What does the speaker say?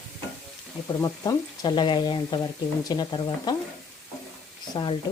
ఇప్పుడు మొత్తం చల్లగా అయ్యేంత వరకు ఉంచిన తర్వాత సాల్ట్.